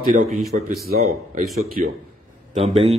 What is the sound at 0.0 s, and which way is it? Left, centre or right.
A man's voice, right.